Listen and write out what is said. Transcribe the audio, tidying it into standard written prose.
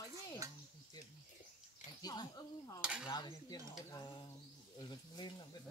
Anh Tiện ra thì Tiện không biết ở gần Trung Liên không biết.